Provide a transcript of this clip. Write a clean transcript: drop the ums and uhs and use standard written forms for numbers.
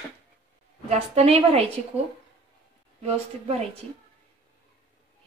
जास्त नाही भरायची, खूप व्यवस्थित भरायची.